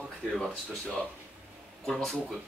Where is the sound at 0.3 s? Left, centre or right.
Centre.